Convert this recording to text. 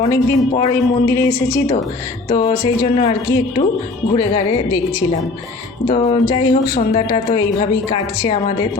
অনেক দিন পর এই মন্দিরে এসেছি তো সেই জন্য আর কি একটু ঘুরে ঘাড়ে দেখছিলাম। তো যাই হোক, সন্ধ্যাটা তো এইভাবেই কাটছে আমাদের।